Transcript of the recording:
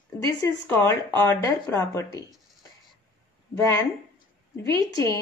This is called order property. When we change